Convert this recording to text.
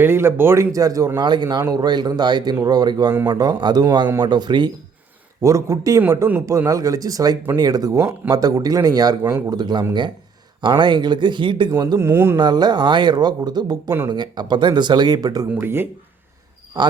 வெளியில் boarding charge ஒரு நாளைக்கு 400 ரூவாயிலிருந்து 1500 ரூவா வரைக்கும் வாங்க மாட்டோம், அதுவும் வாங்க மாட்டோம், ஃப்ரீ. ஒரு குட்டியை மட்டும் 30 நாள் கழித்து செலக்ட் பண்ணி எடுத்துக்குவோம். மற்ற குட்டியில் நீங்கள் யாருக்கு வேணாலும் கொடுத்துக்கலாமுங்க. ஆனால் எங்களுக்கு ஹீட்டுக்கு வந்து 3 நாளில் 1000 ரூபா கொடுத்து புக் பண்ணணுங்க. அப்போ தான் இந்த சலுகையை பெற்றுக்க முடியும்.